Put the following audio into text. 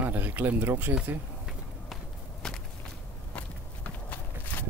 Aardige klem erop zitten.